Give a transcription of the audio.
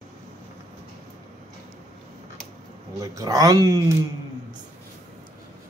Le Grand.